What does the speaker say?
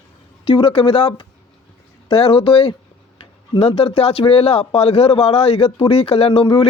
तीव्र कमीदाब तयार होतोय. नंतर त्याच वेळेला पालघर, वाडा, इगतपुरी, कल्याण डोंबिवली.